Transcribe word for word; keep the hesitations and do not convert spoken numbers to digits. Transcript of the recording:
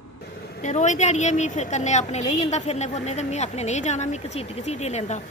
ते रोज ध्याड़ियै मी फिर कन्नै अपने लेई जंदा फिरने फुरने, ते में आखने नेईं जाना, मी घसीटी घसीटियै लेंदा।